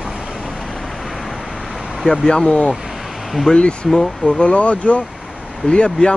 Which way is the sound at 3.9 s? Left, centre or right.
Centre.